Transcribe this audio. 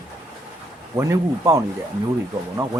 ဝါးညင်းကူပေါက်နေတဲ့အမျိုးတွေတော့ပေါ့နော်။